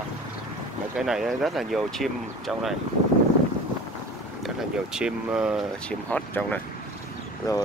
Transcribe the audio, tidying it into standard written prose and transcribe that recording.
Mấy cái này rất là nhiều chim trong này, rất là nhiều chim, chim hót trong này. Rồi.